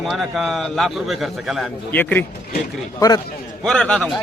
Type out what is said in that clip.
माना का लाख रुपये खर्च केला आम्ही. एकरी? एकरी. परत? परत आता.